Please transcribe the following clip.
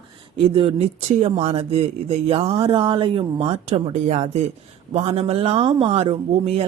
இது நிச்சயமானது. இதை யாராலையும் மாற்ற முடியாது. வானமெல்லாம் மாறும், பூமியெல்லாம்.